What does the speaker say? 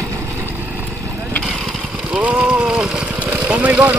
Oh my God.